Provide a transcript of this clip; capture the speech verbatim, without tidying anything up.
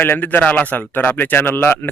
पहिल्यांदाच जर आला असाल तर आपल्या चॅनलला.